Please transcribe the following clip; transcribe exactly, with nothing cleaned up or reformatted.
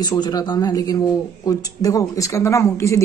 सोच रहा था मैं, लेकिन वो कुछ देखो इसके अंदर ना मोटी सी।